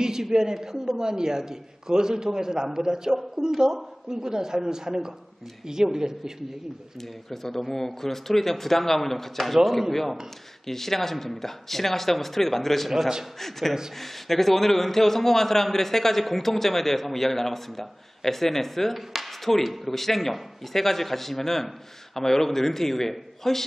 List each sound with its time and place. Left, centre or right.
0.3 s a man's voice: right
7.0 s a man's voice: centre
18.9 s a man's voice: centre